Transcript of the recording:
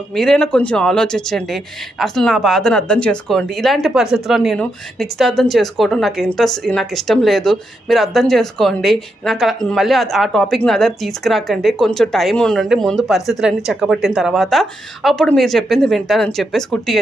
మీరైనా కొంచెం ఆలోచించండి, అసలు నా బాధను అర్థం చేసుకోండి. ఇలాంటి పరిస్థితుల్లో నేను నిశ్చితార్థం చేసుకోవడం నాకు ఇంట్రెస్ట్, నాకు ఇష్టం లేదు, మీరు అర్థం చేసుకోండి. నాకు మళ్ళీ ఆ టాపిక్ నా దగ్గర తీసుకురాకండి, కొంచెం టైం ఉండండి, ముందు పరిస్థితులన్నీ చక్కబట్టిన తర్వాత అప్పుడు మీరు చెప్పింది వింటానని చెప్పేసి కుట్టి.